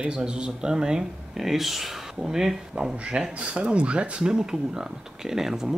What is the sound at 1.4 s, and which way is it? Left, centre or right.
Speech, centre.